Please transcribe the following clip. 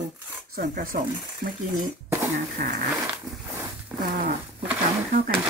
ส่วนผสมเมื่อกี้นี้นะคะ ก็คลุกเคล้าให้เข้ากัน